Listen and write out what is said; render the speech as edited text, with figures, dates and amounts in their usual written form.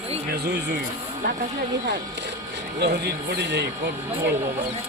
મેં જોઈ જોયું. લહરી પડી જાય, પગ ગોળ.